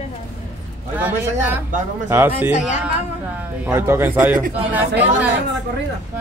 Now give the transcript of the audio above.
Hoy vamos a ensayar. Vamos a ensayar. Ah, sí. Ensayar, vamos. Hoy toca ensayo. Con la corrida.